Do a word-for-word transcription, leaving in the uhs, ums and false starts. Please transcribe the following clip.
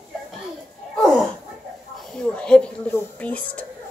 Oh, you heavy little beast.